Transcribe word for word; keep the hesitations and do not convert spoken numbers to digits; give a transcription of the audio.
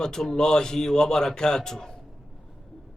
রহমতুল্লাহি ওয়াবারাকাতুহু।